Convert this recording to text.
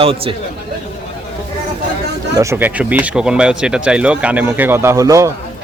হচ্ছে দর্শক 120। খোকন ভাই হচ্ছে এটা চাইলো, কানে মুখে কথা হলো।